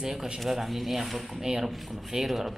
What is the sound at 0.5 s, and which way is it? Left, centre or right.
Speech, centre.